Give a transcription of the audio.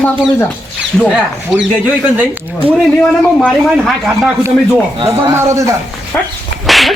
મારતો લઈ જા. જો. હે, પૂરી દેજો ઈકન જઈને. પૂરી લેવાનામાં મારી મારીને હા કાઢ નાખું, તમે જુઓ. જબર મારો તે તાર. હટ.